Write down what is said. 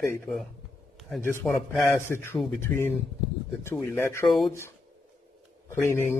Paper. I just want to pass it through between the two electrodes, cleaning.